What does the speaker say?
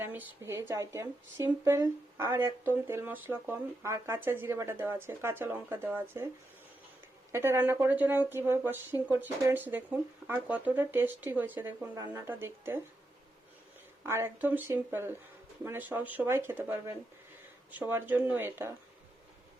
নিরামিষ veg item, simple আর একদম তেল মশলা কম, আর কাঁচা জিরে বাটা দেওয়া আছে, কাঁচা লঙ্কা দেওয়া আছে। এটা রান্না করার জন্য আমি কীভাবে প্রসেসিং করছি ফ্রেন্ডস দেখুন, আর কতটা টেস্টি হয়েছে দেখুন রান্নাটা দেখতে। আর একদম সিম্পল, মানে সবাই খেতে পারবেন, সবার জন্য এটা।